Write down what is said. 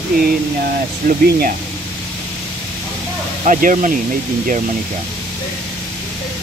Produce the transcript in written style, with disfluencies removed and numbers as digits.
In Slovenia. Ah, Germany. Made in Germany siya.